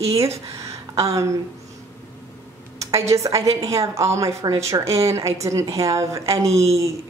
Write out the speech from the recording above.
Eve. I didn't have all my furniture in. I didn't have any